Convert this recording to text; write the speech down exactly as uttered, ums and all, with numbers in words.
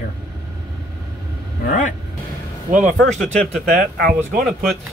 Here. All right. Well, my first attempt at that, I was going to put